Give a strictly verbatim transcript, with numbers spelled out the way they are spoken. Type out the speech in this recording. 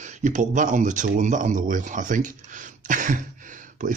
You put that on the tool and that on the wheel, I think. But if